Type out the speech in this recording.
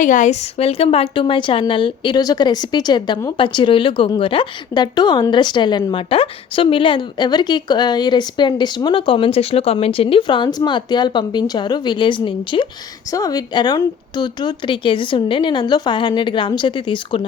Hi guys, welcome back to my channel. ఈరోజు ఒక recipe చేద్దాము, పచ్చి రొయ్యలు గోంగూర, that Andhra style అనమాట. సో మీలో ఎవరికి ఈ రెసిపీ అంటే ఇష్టమో నా కామెంట్ సెక్షన్లో కామెంట్ చేయండి. ఫ్రాన్స్ మా అత్తయ్యలు పంపించారు విలేజ్ నుంచి. సో అవి around 2 to 3 kgs ఉండే. నేను అందులో 500 గ్రామ్స్ అయితే తీసుకున్నాను.